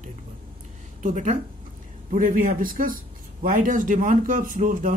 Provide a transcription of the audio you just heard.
One. तो बेटा, today we have discuss why does demand curve slows down.